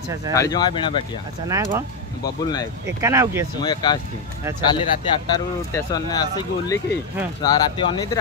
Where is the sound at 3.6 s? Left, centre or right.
Centre.